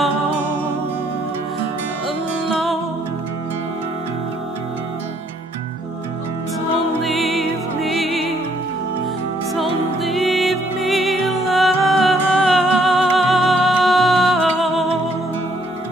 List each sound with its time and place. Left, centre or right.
7.0 s music: centre
9.5 s music: centre